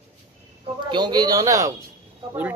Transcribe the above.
क्योंकि जो ना।